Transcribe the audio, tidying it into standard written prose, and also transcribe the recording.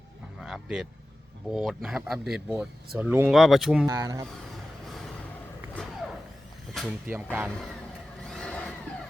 มาอัปเดตโบสถ์นะครับ อัปเดตโบสถ์ส่วนลุงก็ประชุมมานะครับ ประชุมเตรียมการ